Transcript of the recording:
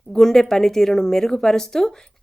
గుండె పనితీరును మెరుగుపరుస్తూ.